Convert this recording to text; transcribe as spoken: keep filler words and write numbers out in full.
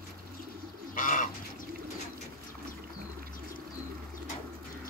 (no speech)